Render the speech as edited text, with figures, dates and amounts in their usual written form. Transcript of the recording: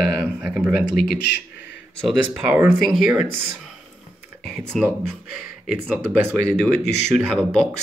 I can prevent leakage. So this power thing here, it's not the best way to do it. You should have a box.